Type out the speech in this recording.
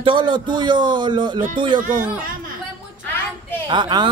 Todo lo tuyo con... Fue mucho antes.